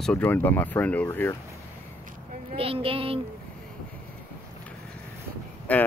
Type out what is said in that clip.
Also joined by my friend over here. Gang gang.